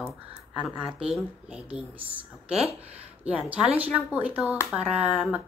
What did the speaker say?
Ang ating leggings. Okay? Yan, challenge lang po ito para.